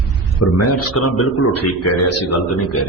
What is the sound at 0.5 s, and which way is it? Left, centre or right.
A man's voice, left.